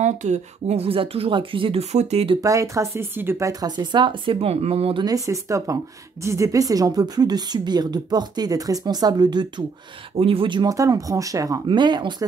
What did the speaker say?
Où on vous a toujours accusé de fauter, de pas être assez ci, de pas être assez ça. C'est bon, à un moment donné, c'est stop. Hein. 10 d'épée, c'est j'en peux plus de subir, de porter, d'être responsable de tout. Au niveau du mental, on prend cher, hein. Mais on se laisse